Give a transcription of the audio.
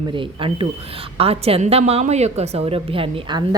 అంటూ ఆ చందమామ యొక్క సౌరభ్యాన్ని.